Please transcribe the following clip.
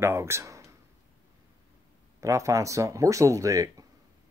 Dogs. But I'll find something. Where's Little Dick?